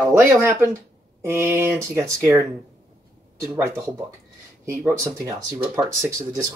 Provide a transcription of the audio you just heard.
Galileo happened, and he got scared and didn't write the whole book. He wrote something else. He wrote part 6 of the Discourse.